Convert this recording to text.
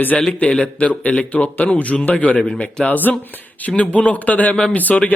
Özellikle elektrotların ucunda görebilmek lazım. Şimdi bu noktada hemen bir soru.